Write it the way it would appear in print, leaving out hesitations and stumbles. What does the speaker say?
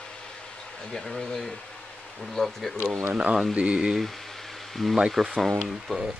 Again, I really would love to get rolling on the microphone, but